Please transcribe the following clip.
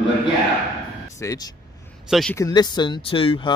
But yeah. Message, so she can listen to her.